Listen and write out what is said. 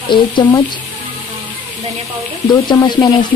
1 चम्मच, धनिया पाउडर, 2 चम्मच मैंने इसमें।